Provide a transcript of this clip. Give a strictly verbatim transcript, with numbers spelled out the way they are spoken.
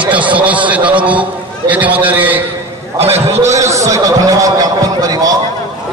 ସଦସ୍ୟ ଜଣକୁ ଇତିମଧ୍ୟରେ ଆମେ ହୃଦୟର ସହିତ ଧନ୍ୟବାଦ ଜ୍ଞାପନ କରିବା।